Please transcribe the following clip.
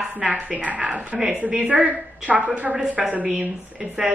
Snack thing I have. Okay, so these are chocolate covered espresso beans. It says